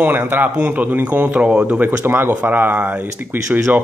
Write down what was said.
Andrà appunto ad un incontro dove questo mago farà i suoi giochi.